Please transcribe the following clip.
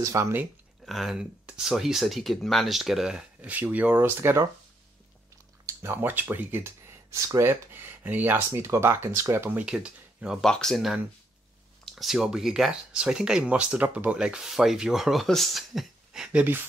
His family. And so he said he could manage to get a few euros together. Not much, but he could scrape. And he asked me to go back and scrape, and we could, you know, box in and see what we could get. So I think I mustered up about like €5, maybe.